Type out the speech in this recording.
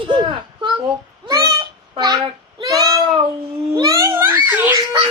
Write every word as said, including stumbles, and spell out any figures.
ห้าหกเจ็ดแปดเก้า สิบ.